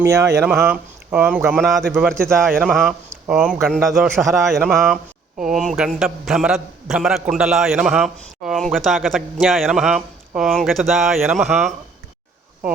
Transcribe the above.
నమః. ఓం గమనాది వివర్జితాయ నమః. ఓం గండదోషహరాయ నమః. ఓం గండభ్రమరకుండలాయ నమః. ఓం గతాగతజ్ఞాయ నమః. ఓం గతదాయ నమః.